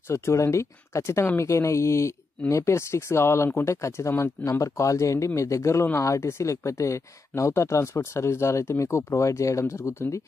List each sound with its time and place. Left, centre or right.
0.1 s speech: left